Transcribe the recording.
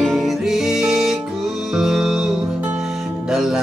Diriku dalam.